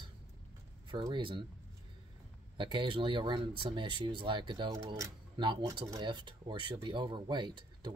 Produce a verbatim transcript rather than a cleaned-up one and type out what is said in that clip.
for a reason. Occasionally you'll run into some issues like a doe will not want to lift, or she'll be overweight to